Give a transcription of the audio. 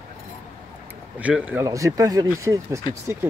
Alors, j'ai pas vérifié parce que tu sais qu'il y a